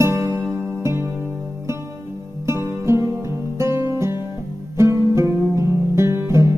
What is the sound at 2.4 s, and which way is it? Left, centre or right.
Music, right.